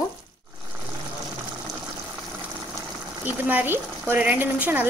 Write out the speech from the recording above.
இது மாதிரி ஒரு 2 நிமிஷம் நல்லா.